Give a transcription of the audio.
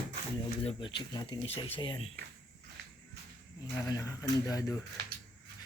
Double check natin isa-isa yan. Mga nakakandado.